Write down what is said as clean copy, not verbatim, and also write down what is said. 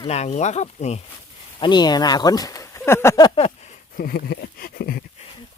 หน้างัวครับนี่ อันนี้หน้าคน